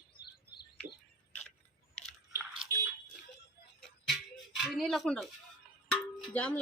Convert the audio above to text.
ఇవి నీళ్ళ కుండలు జామ్.